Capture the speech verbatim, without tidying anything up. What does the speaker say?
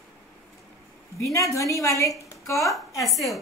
बिना ध्वनि वाले क ऐसे होते।